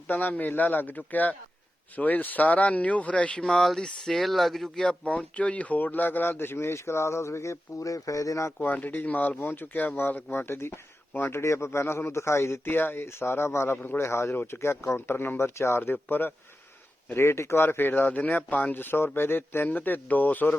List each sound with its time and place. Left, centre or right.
0.1 s speech: left
8.5 s speech: left